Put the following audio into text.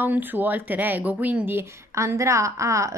Un suo alter ego, quindi andrà a